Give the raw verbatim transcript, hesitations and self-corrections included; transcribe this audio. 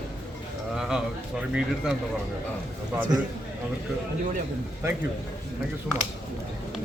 ആ, sorry, media അടുത്താണല്ലോ പറഞ്ഞത്. ആ, അപ്പോൾ അത് അവർക്ക് thank you, thank you so much.